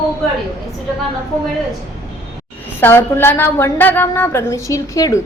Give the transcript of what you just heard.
ઉગાડ્યો, 80% નફો મેળવે છે. સાવરકુંડલાના વંડા ગામના પ્રગતિશીલ ખેડૂત.